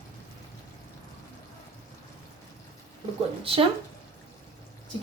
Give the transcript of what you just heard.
ఇప్పుడు కొంచెం.